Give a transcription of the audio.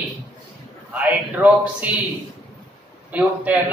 Hydroxy butanal.